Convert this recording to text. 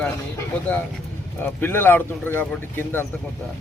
కానీ కొంత పిల్లలు ఆడుతుంటారు కాబట్టి కింద అంతా కొంత.